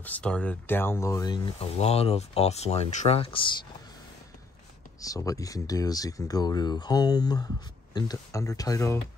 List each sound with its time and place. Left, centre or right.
0.0 s speech: centre
5.0 s speech: centre